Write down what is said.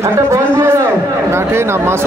মাঠে।